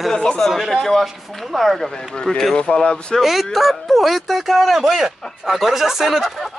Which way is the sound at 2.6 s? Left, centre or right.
Left.